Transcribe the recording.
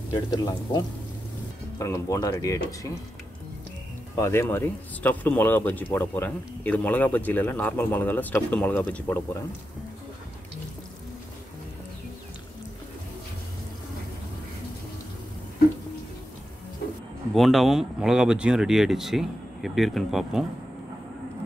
எடுத்துடலாம். இப்போ பாருங்கள், போண்டா ரெடி ஆகிடுச்சு. இப்போ அதே மாதிரி ஸ்டஃப்டு மிளகா பஜ்ஜி போட போகிறேன். இது மிளகா பஜ்ஜியில் இல்லை, நார்மல் மிளகாவில் ஸ்டஃப்டு மிளகா பஜ்ஜி போட போகிறேன். போண்டாவும் மிளகா பஜ்ஜியும் ரெடி ஆகிடுச்சு. எப்படி இருக்குன்னு பார்ப்போம்.